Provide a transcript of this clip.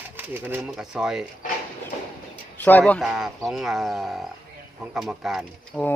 อีกคนนึงมันก็ซอย ซอยบ่ ตาของกรรมการ โอ้